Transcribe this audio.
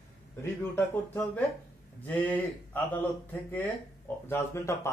রিভিউটা করতে হবে যে আদালত থেকে জাজমেন্টটা।